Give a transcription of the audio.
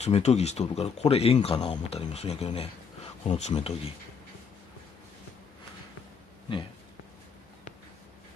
爪研ぎしとるから、これええんかな思ったりもするんやけどね。この爪研ぎ。ね。